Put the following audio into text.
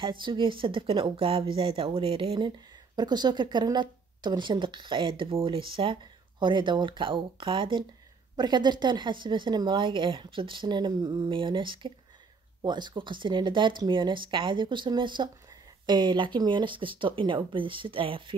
Waxaad sugaysa dabkana u gaabi, zaaid ugu dheereynin. Markuu soo karkarana 15 daqiiqo ayaa dabooleysaa, horey daboolka ugu qaadin. Marka dartaan waxaa sameysana malaayga ee waxaan kusoo darsanayna mayonnaise-ka, waa isku qasinayna. Daarta mayonnaise-ka caadi ku sameyso, laakiin mayonnaise kasto inaa u badisid ayaa.